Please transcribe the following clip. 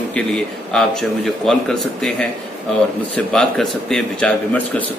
के लिए आप जो है मुझे कॉल कर सकते हैं और मुझसे बात कर सकते हैं, विचार विमर्श कर सकते।